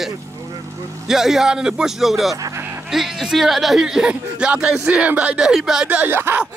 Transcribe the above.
Yeah, he hiding in the bushes over there. You see right there? You all can't see him back there. He back there, you all.